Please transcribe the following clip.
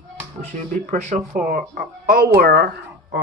Which will be pressure for an hour.